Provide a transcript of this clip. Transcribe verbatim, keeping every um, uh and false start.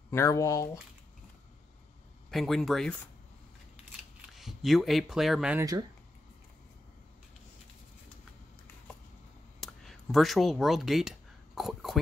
Narwhal, Penguin Brave, U A Player Manager, Virtual World Gate Qu-